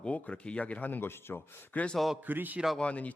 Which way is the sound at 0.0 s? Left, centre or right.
Left.